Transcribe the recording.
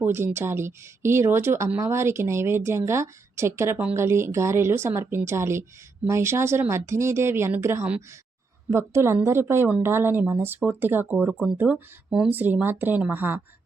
పూజించాలి. ఈరోజు అమ్మవారికి నైవేద్యంగా చక్కెర పొంగలి, గారెలు సమర్పించాలి. మహిషాసుర మర్దినీదేవి అనుగ్రహం భక్తులందరిపై ఉండాలని మనస్ఫూర్తిగా కోరుకుంటూ ఓం శ్రీమాత్రే నమః.